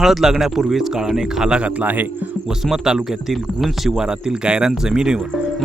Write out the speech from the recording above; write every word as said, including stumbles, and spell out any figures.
हळद लागण्यापूर्वीच काळाने घाला घातला आहे. वसमत तालुक्यातील गुंज शिवारातील गायरान जमिनीवर.